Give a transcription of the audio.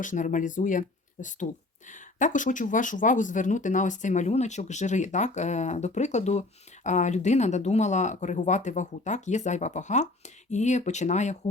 Нормалізує стул. Також хочу вашу увагу звернути на ось цей малюночок жири. Так? До прикладу, людина надумала коригувати вагу. Так? Є зайва вага і починає